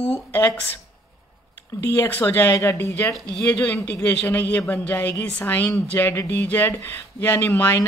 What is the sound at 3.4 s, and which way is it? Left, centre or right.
Speech, left.